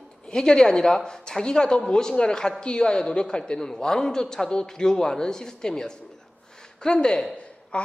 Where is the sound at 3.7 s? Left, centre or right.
Centre.